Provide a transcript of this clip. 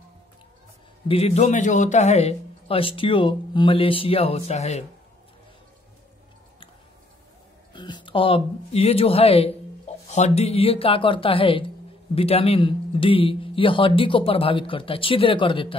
वृद्धों में जो होता है ऑस्टियोमलेशिया होता है। अब ये जो है हड्डी, ये क्या करता है विटामिन डी, ये हड्डी को प्रभावित करता है, छिद्र कर देता है।